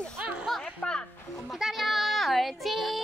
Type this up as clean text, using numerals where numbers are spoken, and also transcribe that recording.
기다려, 옳지.